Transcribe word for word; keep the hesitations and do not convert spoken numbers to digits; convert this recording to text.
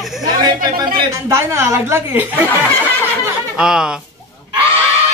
Yan ay five hundred. Ang dahil na nalaglag eh. Ah.